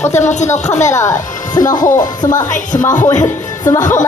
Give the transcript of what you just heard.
お手持ちのカメラ、スマホ。